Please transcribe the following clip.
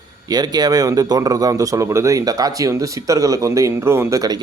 இயற்கையாகவே வந்து தோன்றதா வந்து சொல்லப்படுது. இந்த காட்சி வந்து சித்தர்களுக்கு வந்து இன்றும் வந்து கிடைக்கும்.